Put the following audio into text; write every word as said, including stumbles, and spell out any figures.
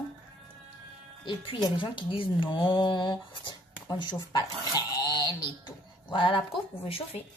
Et puis, il y a des gens qui disent non, on ne chauffe pas la crème et tout. Voilà la preuve, vous pouvez chauffer.